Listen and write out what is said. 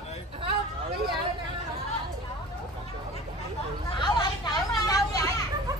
Bây giờ.